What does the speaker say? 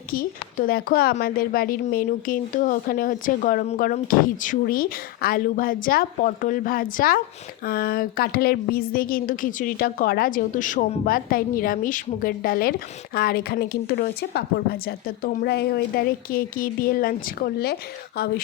কি তো দেখো আমাদের বাড়ির মেনু কিন্তু ওখানে হচ্ছে গরম গরম খিচুড়ি, আলু ভাজা, পটল ভাজা, কাঁঠালের বীজ দিয়ে কিন্তু খিচুড়িটা করা, যেহেতু সোমবার তাই নিরামিষ মুগের ডালের। আর এখানে কিন্তু রয়েছে পাঁপড় ভাজা। তো তোমরা এই ওয়েদারে কে কী দিয়ে লাঞ্চ করলে অবশ্যই।